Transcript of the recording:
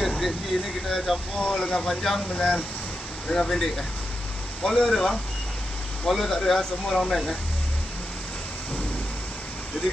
Grade B ni kita campur lengan panjang dengan lengan pendek eh. Collar ada bang? Collar tak ada, semua round neck eh. Jadi.